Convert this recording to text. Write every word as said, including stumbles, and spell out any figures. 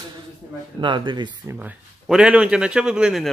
Я буду снимать. На, дивись, знімай. Ольга Леонтьевна, чого ви блини не